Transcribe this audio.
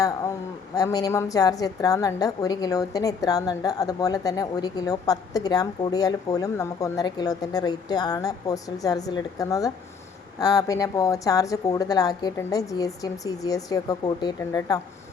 Minimum charge ഇത്രയെന്നുണ്ട്, 1 കിലോത്തിന് ഇത്രയെന്നുണ്ട്. അതുപോലെ തന്നെ 1 kilo 10 gram കൂടിയാൽ പോലും നമുക്ക് 1.5 കിലോത്തിന്റെ റേറ്റ് ആണ് പോസ്റ്റൽ ചാർജിലെടുക്കുന്നത്. പിന്നെ ചാർജ് കൂടുതലാക്കിയിട്ടുണ്ട്. GSTയും CGST ഒക്കെ കൂട്ടിയിട്ടുണ്ട് കേട്ടോ.